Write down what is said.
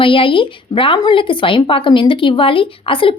అయ్యాయి? బ్రాహ్మణులకి స్వయం పాకం ఎందుకు ఇవ్వాలి? అసలు?